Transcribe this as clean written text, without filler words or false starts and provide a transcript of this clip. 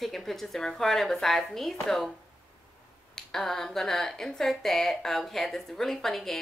Taking pictures and recording besides me, so I'm gonna insert that. We had this really funny game.